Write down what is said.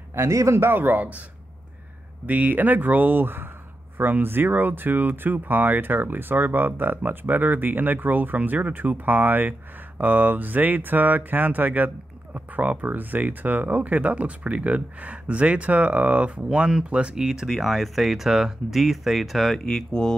And even Balrogs. The integral from 0 to 2 pi, terribly sorry about that, much better. The integral from 0 to 2 pi of zeta, can't I get a proper zeta? Okay, that looks pretty good. Zeta of 1 plus e to the I theta d theta equals.